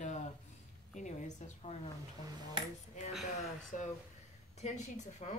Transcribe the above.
Anyways, that's probably around $20. And so 10 sheets of foam.